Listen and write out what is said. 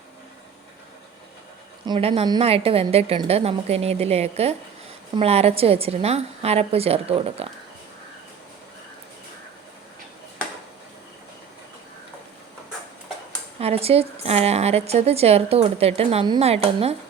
ഇവിടെ നന്നായിട്ട് വെന്തിട്ടുണ്ട്. നമുക്കിനി ഇതിലേക്ക് നമ്മൾ അരച്ച് വെച്ചിരുന്ന അരപ്പ് ചേർത്ത് കൊടുക്കാം. അരച്ചത് ചേർത്ത് കൊടുത്തിട്ട് നന്നായിട്ടൊന്ന്